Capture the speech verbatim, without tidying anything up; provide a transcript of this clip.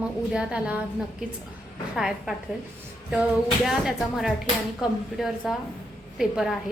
मग उद्या त्याला नक्कीच शाळेत पाठवेल. तर उद्या त्याचा मराठी आणि कम्प्युटरचा पेपर आहे.